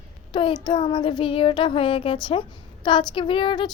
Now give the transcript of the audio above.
তো এই তো আমাদের ভিডিওটা হয়ে গেছে। তো আজকে ভিডিওটা।